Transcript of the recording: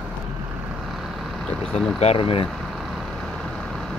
Estoy prestando un carro, miren.